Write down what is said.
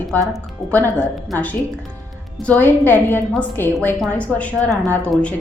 Park, उपनगर, Nashik. Joel Daniel Mhaske, वय 19 वर्ष, राहणार 200.